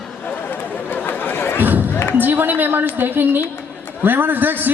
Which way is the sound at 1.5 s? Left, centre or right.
Right.